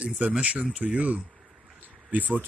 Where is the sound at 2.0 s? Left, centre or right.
Right.